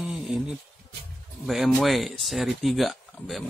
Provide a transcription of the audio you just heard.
Ini BMW seri 3, BMW.